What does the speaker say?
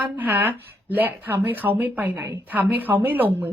ปัญหาและทำให้เขาไม่ไปไหนทำให้เขาไม่ลงมือ